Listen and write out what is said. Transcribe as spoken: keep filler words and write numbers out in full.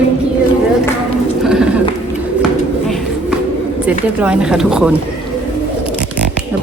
Thank you. Welcome. เสร็จเรียบร้อยนะคะทุกคน